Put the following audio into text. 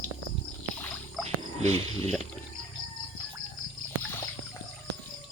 Doon, kabila.